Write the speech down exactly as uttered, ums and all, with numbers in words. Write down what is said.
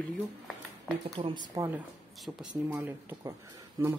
Белье, на котором спали, все поснимали, только на